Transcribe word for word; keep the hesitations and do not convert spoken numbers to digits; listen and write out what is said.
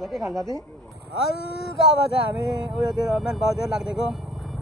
के खान्छ साथी? हल्का अब चाहिँ हामी उयोतिर मेन पावरतिर लाग्दिएको।